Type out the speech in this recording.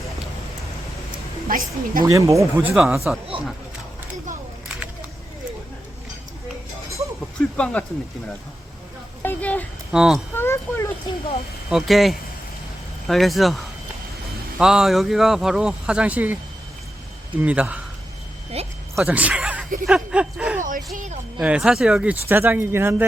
맛있습니다. 뭐 얘 먹어보지도 않았어. 뜨거워. 뭐 풀빵 같은 느낌이라서. 이제 어, 황학골로 찍어. 오케이. 알겠어. 아, 여기가 바로 화장실입니다. 네? 화장실. 너무 얼탱이가 없네. 네, 사실 여기 주차장이긴 한데.